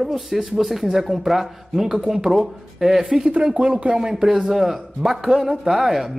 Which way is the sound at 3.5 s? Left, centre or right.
Right.